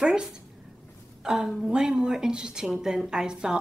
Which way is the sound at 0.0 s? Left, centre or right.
Centre.